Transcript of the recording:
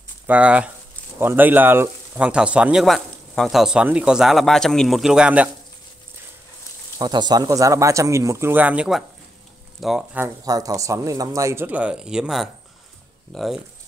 Và còn đây là hoàng thảo xoắn nhé các bạn. Hoàng thảo xoắn thì có giá là 300.000 1 kg đấy ạ. Hoàng thảo xoắn có giá là 300.000 1 kg nhé các bạn. Đó, hàng hoàng thảo xoắn thì năm nay rất là hiếm hàng. Đấy.